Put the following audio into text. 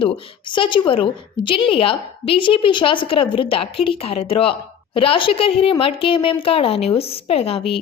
ಸಚಿವರು ಜಿಲ್ಲೆಯ ಬಿಜೆಪಿ ಶಾಸಕರ ವಿರುದ್ಧ ಕಿಡಿಕಾರಿದರು. Rajashekhar Hiremath, KMM Kannada news, Belagavi.